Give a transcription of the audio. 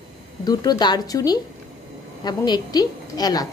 দুটো দারচিনি এবং একটি এলাচ।